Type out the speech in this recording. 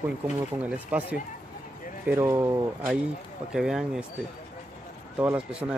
Incómodo con el espacio, pero ahí para que vean todas las personas.